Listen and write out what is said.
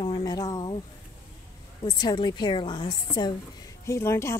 Arm at all. Was totally paralyzed. So he learned how